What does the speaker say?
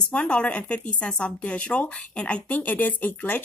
It's $1.50 off digital, and I think it is a glitch.